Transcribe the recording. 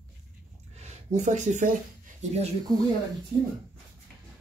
Une fois que c'est fait, eh bien, je vais couvrir la victime.